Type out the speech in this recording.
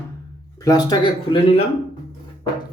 ফ্লাশটাকে খুলে নিলাম।